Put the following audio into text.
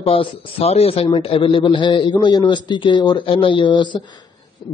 पास सारे assignment available हैं IGNOU university के और NIOS।